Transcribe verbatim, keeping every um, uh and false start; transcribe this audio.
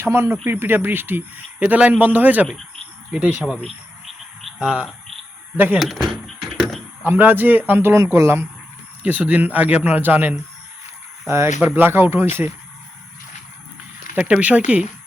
সামান্য পিড়পিড়া বৃষ্টি, এতে লাইন বন্ধ হয়ে যাবে, এটাই স্বাভাবিক। দেখেন, আমরা যে আন্দোলন করলাম কিছুদিন আগে, আপনারা জানেন, একবার ব্ল্যাক আউট হয়েছে। তো একটা বিষয় কি।